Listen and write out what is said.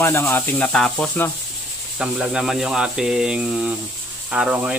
Ang ating natapos, no? Isang vlog naman yung ating araw ngayon.